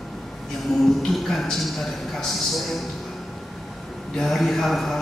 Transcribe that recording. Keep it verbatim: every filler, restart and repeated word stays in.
yang membutuhkan cinta dan kasih sayang Tuhan. Dari hal-hal.